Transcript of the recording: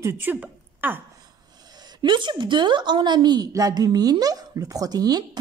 De tube 1. Le tube 2, on a mis l'albumine, le protéine,